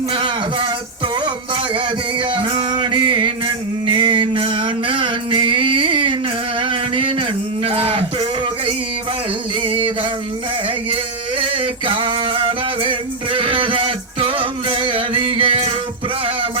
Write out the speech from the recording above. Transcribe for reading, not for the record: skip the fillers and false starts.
தத்தோம் தகதிக. நானே நன்னே நானே நானே நன்னா. தோகை வள்ளி தன்னையே காணவென்று. தத்தோம் தகதிக. சுப்பிரம.